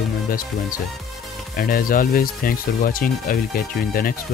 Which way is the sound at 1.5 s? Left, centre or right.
Left.